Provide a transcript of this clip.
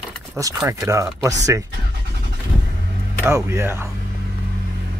Let's crank it up. Let's see. Oh, yeah.